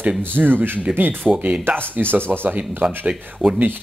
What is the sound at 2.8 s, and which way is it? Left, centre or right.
Speech, right.